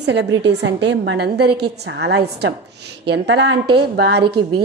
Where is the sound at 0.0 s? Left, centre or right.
Right.